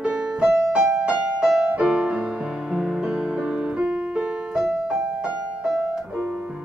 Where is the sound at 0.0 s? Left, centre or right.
Centre.